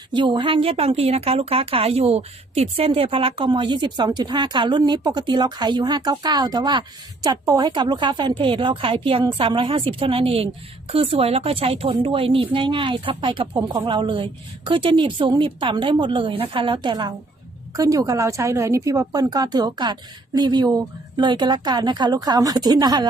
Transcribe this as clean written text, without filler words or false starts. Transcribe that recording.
อยู่ห้างเย็ดบางพลีนะคะ ลูกค้าขายอยู่ติดเส้นเทพารักษ์กม 22.5 ค่ะ รุ่นนี้ปกติเราขายอยู่ 599 แต่ว่าจัดโปรให้กับลูกค้าแฟนเพจเราขายเพียง 350 เท่านั้นเอง คือสวยแล้วก็ใช้ทนด้วยหนีบง่ายๆ ทับไปกับผมของเราเลย คือจะหนีบสูงหนีบต่ำได้หมดเลยนะคะ แล้วแต่เรา ขึ้นอยู่กับเราใช้เลยนี่พี่บับเปิ้ลก็ถือโอกาสรีวิวเลยกันละกันนะคะ ลูกค้ามาที่หน้า